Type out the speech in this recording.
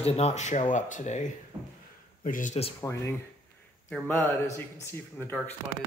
Did not show up today, which is disappointing. Their mud, as you can see from the dark spot,